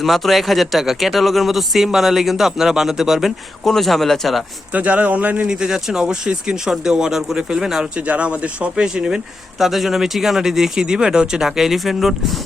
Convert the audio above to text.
মাত্র 1000 টাকা। ক্যাটালগের মতো সেম বানালে কিন্তু আপনারা বানাতে পারবেন কোনো ঝামেলা ছাড়া। তো যারা অনলাইনে নিতে যাচ্ছেন অবশ্যই স্ক্রিনশট দিয়ে অর্ডার করে ফেলবেন। আর হচ্ছে যারা আমাদের শপে এসে নেবেন তাদের জন্য আমি ঠিকানাটি দেখিয়ে দিব। এটা হচ্ছে ঢাকা এলিফেন্ট রোড,